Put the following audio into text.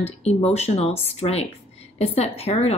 emotional strength. It's that paradox.